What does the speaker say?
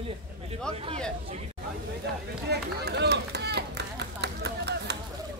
Çok iyi.